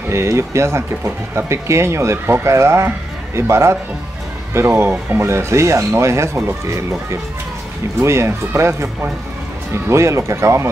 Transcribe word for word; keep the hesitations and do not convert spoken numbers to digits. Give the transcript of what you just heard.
Eh, ellos piensan que porque está pequeño, de poca edad, es barato. Pero como les decía, no es eso lo que, lo que influye en su precio, pues. Influye lo que acabamos.